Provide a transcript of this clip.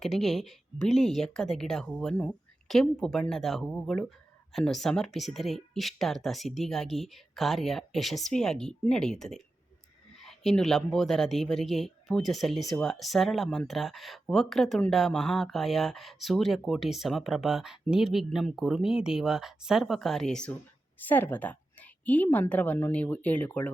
ಬಿಳಿ ಎಕ್ಕದ ಗಿಡ ಹೂವನ್ನು, ಕೆಂಪು ಬಣ್ಣದ ಹೂವುಗಳು ಅನ್ನು ಸಮರ್ಪಿಸಿದರೆ ಇಷ್ಟಾರ್ಥ ಸಿದ್ಧಿಗಾಗಿ ಕಾರ್ಯ ಯಶಸ್ವಿಯಾಗಿ ನಡೆಯುತ್ತದೆ. ಇನ್ನು ಲಂಬೋದರ ದೇವರಿಗೆ ಪೂಜೆ ಸಲ್ಲಿಸುವ ಸರಳ ಮಂತ್ರ: ವಕ್ರತುಂಡ ಮಹಾಕಾಯ ಸೂರ್ಯಕೋಟಿ ಸಮಪ್ರಭ ನಿರ್ವಿಘ್ನಂ ಕುರುಮೇ ದೇವ ಸರ್ವಕಾರ್ಯೇಸು ಸರ್ವದಾ. ಈ ಮಂತ್ರವನ್ನು ನೀವು ಹೇಳಿಕೊಳ್ಳುವ.